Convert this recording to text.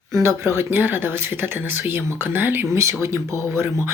Доброго дня, рада вас вітати на своєму каналі. Ми сьогодні поговоримо.